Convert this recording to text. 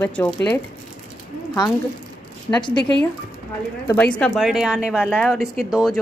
Chocolate हंग नक्श दिखाइए। तो भाई इसका बर्थडे आने वाला है और इसकी दो जो।